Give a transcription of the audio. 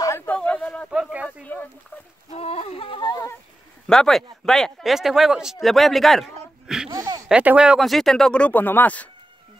Va pues, vaya, este juego, les voy a explicar. Este juego consiste en dos grupos nomás.